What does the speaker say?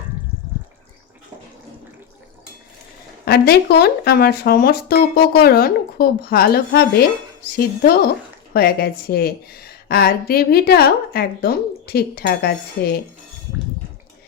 আর দেখুন, আমার সমস্ত উপকরণ খুব ভালোভাবে সিদ্ধ হয়ে গেছে আর গ্রেভিটাও একদম ঠিকঠাক আছে।